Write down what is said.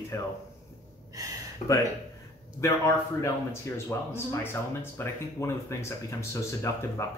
Detail. But there are fruit elements here as well, and spice elements. But I think one of the things that becomes so seductive about